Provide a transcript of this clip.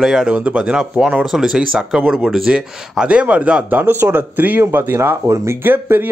விளையாடு வந்து பார்த்தீங்கன்னா போன வருஷம் ரிலீஸ் ஆகி சக்க போடு போட்டுச்சு. அதே மாதிரி தான் தனுஷோட 3யும் பார்த்தீங்கன்னா ஒரு மிகப்பெரிய